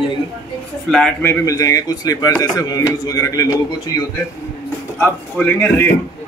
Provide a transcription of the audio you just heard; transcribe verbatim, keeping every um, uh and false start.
Flat में भी मिल जाएंगे कुछ स्लीपर्स, जैसे होम यूज वगैरह के लिए लोगों को चाहिए होते हैं। अब खोलेंगे रेट।